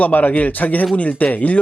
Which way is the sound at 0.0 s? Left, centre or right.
Left.